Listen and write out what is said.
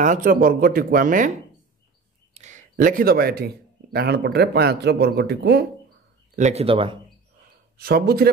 5ର ବର୍ଗଟିକୁ ଆମେ ଲେଖିଦେବା। ଏଠି ଡାହାଣ ପଟରେ 5ର ବର୍ଗଟିକୁ ଲେଖିଦେବା। ସବୁଥିରେ।